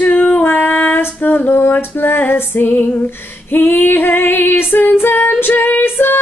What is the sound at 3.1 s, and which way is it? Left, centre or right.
Female singing, left.